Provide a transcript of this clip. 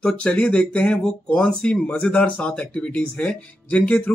तो चलिए देखते हैं वो कौन सी मजेदार 7 एक्टिविटीज हैं जिनके थ्रू।